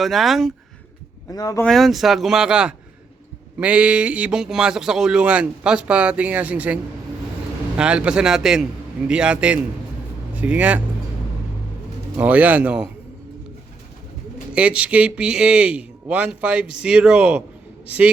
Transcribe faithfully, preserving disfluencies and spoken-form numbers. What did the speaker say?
Ng ano ba ngayon? Sa Gumaca. May ibong pumasok sa kulungan. Pas, patingin nga, Sing-Sing. Aalpasan natin. Hindi atin. Sige nga. O, yan, o. H K P A one five zero six.